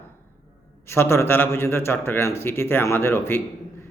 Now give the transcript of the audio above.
17 তলা পর্যন্ত চট্টগ্রাম সিটিতে আমাদের অফিস।